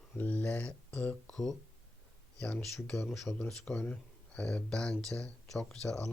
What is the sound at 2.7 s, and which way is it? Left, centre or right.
Speech, centre.